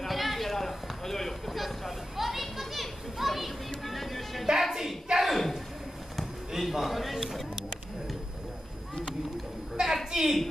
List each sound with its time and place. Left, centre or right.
0.0 s run: centre
1.5 s children playing: centre
4.5 s music: centre
5.2 s a sound: centre
6.5 s a man's voice: centre
9.8 s a sound: centre
10.1 s a woman's voice: centre